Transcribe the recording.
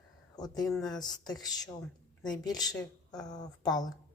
Один з тих, що найбільше впали.